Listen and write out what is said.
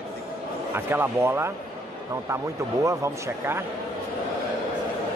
Aquela bola não tá muito boa, vamos checar.